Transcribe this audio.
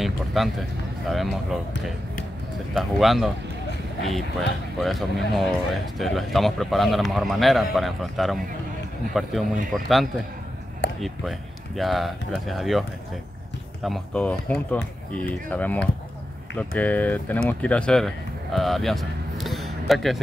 Importante, sabemos lo que se está jugando y pues por eso mismo los estamos preparando de la mejor manera para enfrentar un partido muy importante y pues ya gracias a Dios estamos todos juntos y sabemos lo que tenemos que ir a hacer a Alianza.